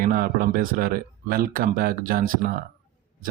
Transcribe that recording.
படம் பேசுகிறாரு. Welcome back John Cena.